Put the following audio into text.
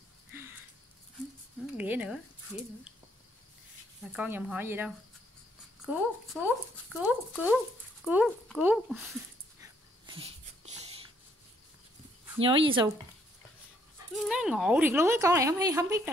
Ghĩa nữa, ghĩa nữa. Là con dòng họ gì đâu. Cứu, cứu, cứu, cứu, cứu, cứu. Nhớ gì xù. Nó ngộ thiệt luôn cái con này, không biết.